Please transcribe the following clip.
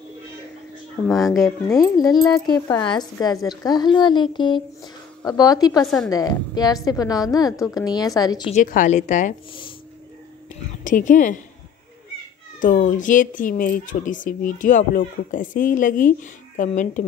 हम आ गए अपने लल्ला के पास गाजर का हलवा लेके, और बहुत ही पसंद है, प्यार से बनाओ ना तो कन्हैया सारी चीज़ें खा लेता है। ठीक है, तो ये थी मेरी छोटी सी वीडियो, आप लोगों को कैसी लगी कमेंट।